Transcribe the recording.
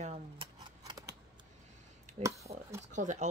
What do you call it? It's called the